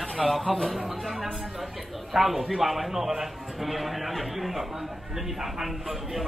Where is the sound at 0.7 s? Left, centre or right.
Centre.